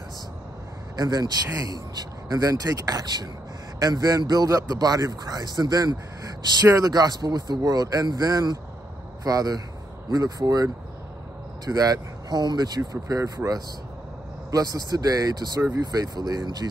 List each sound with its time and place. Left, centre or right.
0.9 s speech: right